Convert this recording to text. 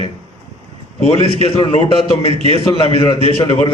Police కేసులు 109 కేసులు నా మీద ఉన్న దేశంలో ఎవరు.